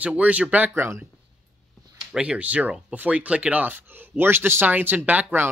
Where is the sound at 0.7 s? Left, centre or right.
Right.